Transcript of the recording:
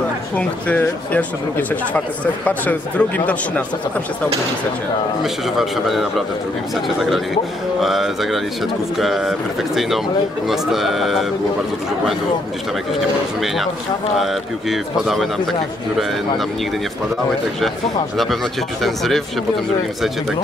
Punkty pierwszy, drugi, trzeci, czwarty set. Patrzę w drugim do 13. Co tam się stało w drugim secie? Myślę, że warszawianie naprawdę w drugim secie zagrali siatkówkę perfekcyjną. U nas było bardzo dużo błędów, gdzieś tam jakieś nieporozumienia. Piłki wpadały nam takie, które nam nigdy nie wpadały, także na pewno cieszy ten zryw, że po tym drugim secie tak.